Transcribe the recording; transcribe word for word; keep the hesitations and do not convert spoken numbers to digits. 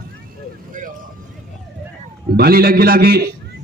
Kembali lagi-lagi.